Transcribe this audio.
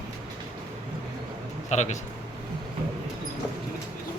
Sir, okay sir.